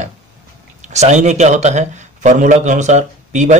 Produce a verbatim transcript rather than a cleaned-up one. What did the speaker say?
Sign ए क्या होता है, फॉर्मूला के अनुसार पी बाई।